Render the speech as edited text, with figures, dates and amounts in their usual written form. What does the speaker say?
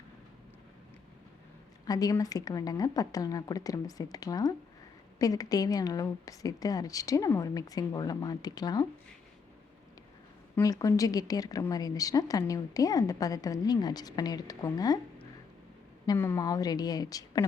அதிகமாக சேர்க்க வேண்டாங்க, பத்தலைனா கூட திரும்ப சேர்த்துக்கலாம். இப்போ இதுக்கு தேவையான அளவு உப்பு சேர்த்து அரைச்சிட்டு நம்ம ஒரு மிக்சிங் பவுலில் மாற்றிக்கலாம். உங்களுக்கு கொஞ்சம் கெட்டியாக இருக்கிற மாதிரி இருந்துச்சுன்னா தண்ணி ஊற்றி அந்த பதத்தை வந்து நீங்கள் அட்ஜஸ்ட் பண்ணி எடுத்துக்கோங்க. நம்ம மாவு ரெடி ஆயிடுச்சு. இப்போ.